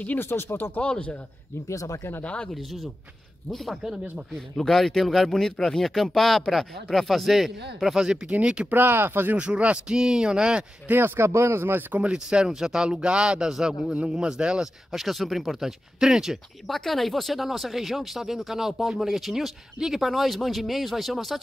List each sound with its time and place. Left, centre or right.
0.2 s speech: left
0.7 s speech: left
1.7 s speech: left
2.2 s speech: left
2.5 s speech: centre
8.3 s a man's voice: right
8.6 s speech: right
9.4 s a man's voice: right
10.9 s speech: right
12.0 s speech: centre
14.9 s speech: centre
16.6 s speech: centre